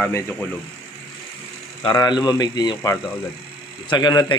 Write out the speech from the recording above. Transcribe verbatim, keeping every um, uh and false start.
Medyo kulob. Para lumamig din yung kwarto agad. Sa ganun.